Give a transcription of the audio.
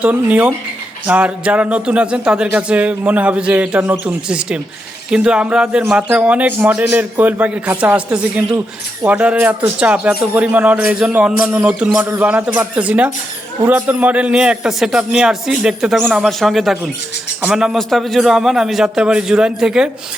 নিয়ম। আর যারা নতুন আছেন তাদের কাছে মনে হবে যে এটা নতুন সিস্টেম, কিন্তু আমাদের মাথায় অনেক মডেলের কোয়েল পাখির খাঁচা আসতেছে, কিন্তু অর্ডারের এত চাপ, এত পরিমাণ অর্ডার, এই জন্য অন্য অন্য নতুন মডেল বানাতে পারতেছি না। পুরাতন মডেল নিয়ে একটা সেট নিয়ে আসছি, দেখতে থাকুন, আমার সঙ্গে থাকুন। আমার নাম মোস্তাফিজুর রহমান, আমি যাত্রাবাড়ি জুরাইন থেকে।